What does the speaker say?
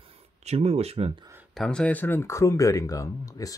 질문을 보시면 당사에서는 크롬 베어링강,